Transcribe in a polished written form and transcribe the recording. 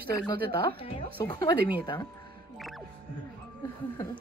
人乗ってた？そこまで見えたん？